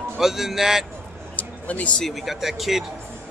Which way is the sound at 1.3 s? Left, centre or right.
Left.